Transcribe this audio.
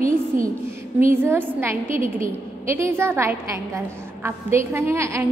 measures 90 degree. It is a right angle. आप देख रहे हैं।